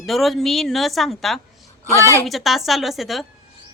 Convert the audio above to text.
दररोज मी न सांगता तिला 10वीचा तास चालू असते तर.